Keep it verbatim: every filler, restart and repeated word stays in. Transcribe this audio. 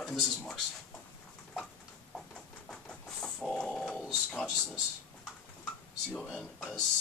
And this is Marx. False consciousness. C O N S.